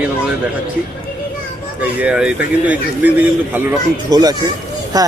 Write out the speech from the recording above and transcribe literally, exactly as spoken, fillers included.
তোমাদের দেখাচ্ছি। এই যে, আর এটা কিন্তু এই ঘুগনিতে কিন্তু ভালো রকম ঝোল আছে। হ্যাঁ।